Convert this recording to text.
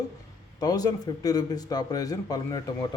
₹1050 top price in Palamaner tomato.